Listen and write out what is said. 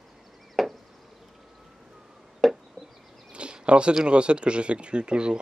Alors c'est une recette que j'effectue toujours.